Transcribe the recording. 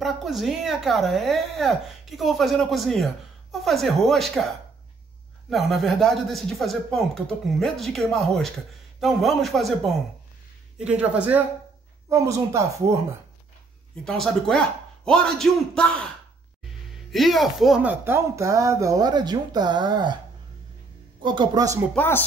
Pra cozinha, cara, é. O que que eu vou fazer na cozinha? Vou fazer rosca. Não, na verdade eu decidi fazer pão, porque eu tô com medo de queimar a rosca. Então vamos fazer pão. E o que a gente vai fazer? Vamos untar a forma. Então sabe qual é? Hora de untar! E a forma tá untada, hora de untar. Qual que é o próximo passo?